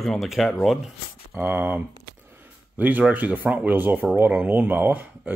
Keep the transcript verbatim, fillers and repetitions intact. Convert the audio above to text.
On the cat rod. Um, these are actually the front wheels off a ride-on lawnmower.